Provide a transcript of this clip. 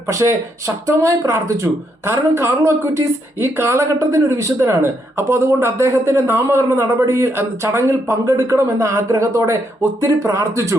പക്ഷേ ശക്തമായി പ്രാർത്ഥിച്ചു. കാരണം കാർലോ അക്യൂറ്റിസ് ഈ കാലഘട്ടത്തിന് ഒരു വിശുദ്ധനാണ്. അപ്പോൾ അതുകൊണ്ട് അദ്ദേഹത്തിന്റെ നാമകരണ നടപടിയിൽ ചടങ്ങിൽ പങ്കെടുക്കണം എന്ന ആഗ്രഹത്തോടെ ഒത്തിരി പ്രാർത്ഥിച്ചു.